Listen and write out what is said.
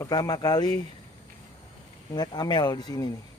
Pertama kali ngeliat Amel di sini nih.